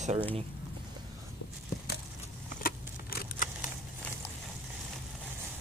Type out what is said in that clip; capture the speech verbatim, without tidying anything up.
Ernie.